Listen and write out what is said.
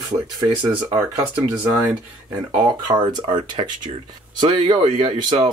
Faces are custom designed and all cards are textured. So there you go. You got yourself